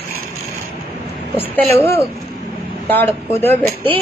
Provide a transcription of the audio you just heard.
పుస్తలు తాడు కుదోబెట్టి.